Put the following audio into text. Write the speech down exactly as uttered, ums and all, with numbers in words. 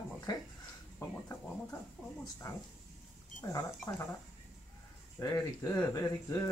Okay, one more time, one more time, almost done. 快好了，快好了。Very good, very good.